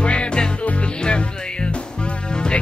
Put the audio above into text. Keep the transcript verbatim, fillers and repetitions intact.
Grab that little cassette player.